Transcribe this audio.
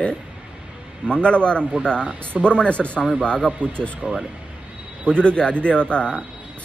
మంగళవారం పూట సుబ్రహ్మణ్యేశ్వర స్వామి బాగా పూజ చేసుకోవాలి. కుజుడికి అధిదేవత.